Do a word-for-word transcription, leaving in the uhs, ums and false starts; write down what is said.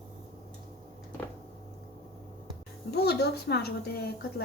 Буду обсмажувати котлети.